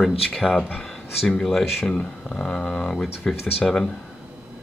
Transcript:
Orange cab simulation with 57.